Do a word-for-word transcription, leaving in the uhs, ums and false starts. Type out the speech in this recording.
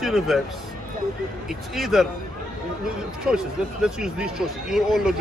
Universe, it's either choices. Let's, let's use these choices. Your own logic.